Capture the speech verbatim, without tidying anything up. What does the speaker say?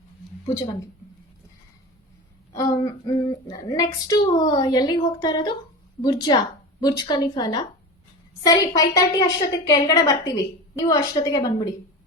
ಪೂಜೆ ಬಂದ್ಲು. ನೆಕ್ಸ್ಟು ಎಲ್ಲಿಗೆ ಹೋಗ್ತಾ ಇರೋದು? ಬುರ್ಜಾ, ಬುರ್ಜ್ ಖಲೀಫಾ ಅಲ್ಲ? ಸರಿ, ಫೈವ್ ತರ್ಟಿ ಅಷ್ಟೊತ್ತಿಗೆ ಕೆಳಗಡೆ ಬರ್ತೀವಿ, ನೀವು ಅಷ್ಟೊತ್ತಿಗೆ ಬಂದ್ಬಿಡಿ.